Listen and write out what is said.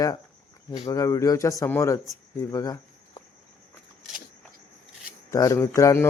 हे बघा, व्हिडिओच्या समोरच हे बघा. तर मित्रांनो.